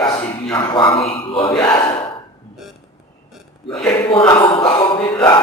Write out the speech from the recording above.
Kasih minyak wangi luar biasa. Yuhibbunahum ka hubbillah.